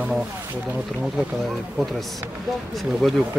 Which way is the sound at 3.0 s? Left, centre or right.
Centre.